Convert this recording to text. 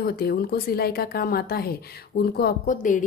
होते हैं, उनको सिलाई का काम आता है, उनको आपको 1.5।